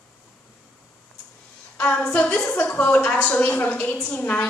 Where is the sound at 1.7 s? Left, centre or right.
Left.